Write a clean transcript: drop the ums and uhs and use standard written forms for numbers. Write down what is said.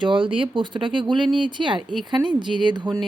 জল দিয়ে পোস্তটাকে গুলে নিয়েছি। আর এখানে জিরে, ধনে।